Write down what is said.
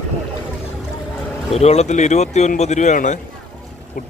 ഒരു വള്ളത്തിൽ 29 രൂപയാണ്.